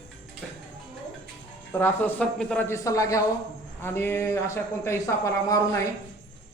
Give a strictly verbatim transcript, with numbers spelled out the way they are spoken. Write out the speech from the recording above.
तर असं सर्पमित्राची सल्ला घ्यावं आणि अशा कोणत्याही सापाला मारू नये.